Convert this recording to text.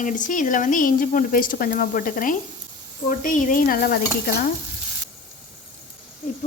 வதங்கிடுச்சு. இதில் வந்து இஞ்சி பூண்டு பேஸ்ட்டு கொஞ்சமாக போட்டுக்கிறேன். போட்டு இதையும் நல்லா வதக்கிக்கலாம். இப்போ.